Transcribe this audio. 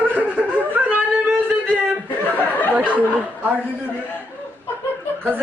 Ben annemi özledim. Bak şimdi. Anneni mi?